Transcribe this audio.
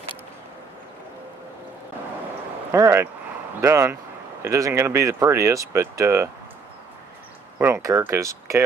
Alright, done. It isn't going to be the prettiest, but we don't care because